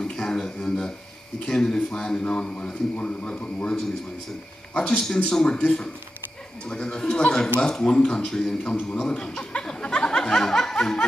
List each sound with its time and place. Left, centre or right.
0.0 s a man's voice: centre
4.7 s a man's voice: centre
9.4 s a sound: centre